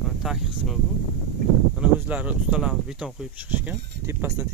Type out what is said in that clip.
Mana tag qismi bu. Mana o'zlari ustalarimiz beton qo'yib chiqishgan. Tepasidan.